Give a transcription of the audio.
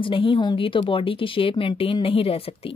नहीं होंगी तो बॉडी की शेप मेंटेन नहीं रह सकती।